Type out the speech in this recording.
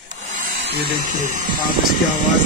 ये देखिए आप इसकी आवाज़।